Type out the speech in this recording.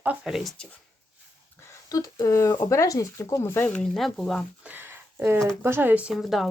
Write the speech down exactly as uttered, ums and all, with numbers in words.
аферистів. Тут е, обережність нікому зайвою не була. Е, бажаю всім вдало.